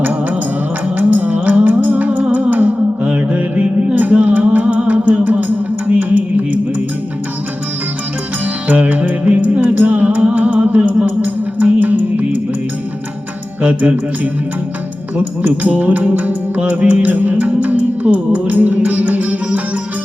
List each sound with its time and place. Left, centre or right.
0.9 s music: right
8.7 s music: right
13.6 s music: right
15.4 s music: right